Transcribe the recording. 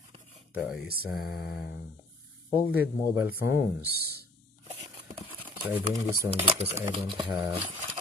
Ito ay isang folded mobile phones. So I bring this one because I don't have.